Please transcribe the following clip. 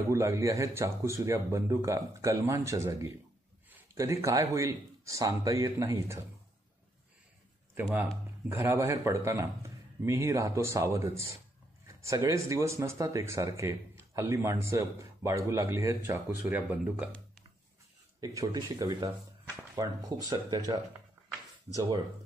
बाळगू लागली आहेत चाकूसुऱ्या बंदुका कलमांच्या जागी. कधी काय होईल सांगता येत नाही इथं. तेव्हा घराबाहेर पडताना मीही राहतो सावधच. सगळेच दिवस नसतात एकसारखे. हल्ली माणसं बाळगू लागली आहेत चाकूसुऱ्या बंदुका. एक छोटीशी कविता, पण खूप सत्याच्या जवळ.